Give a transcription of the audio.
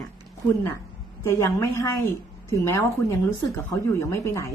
คุณน่ะ จะยังไม่ให้ถึงแม้ว่าคุณยังรู้สึกกับเขาอยู่ยังไม่ไปไหน